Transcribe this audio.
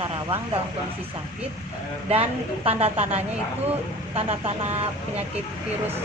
Karawang dalam kondisi sakit dan tanda-tandanya itu tanda-tanda penyakit virus.